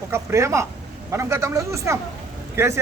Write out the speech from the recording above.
ఒక ప్రేమ మనం గతంలో చూసినాం. కేసీఆర్.